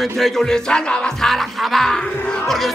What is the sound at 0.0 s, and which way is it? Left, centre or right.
Music, centre.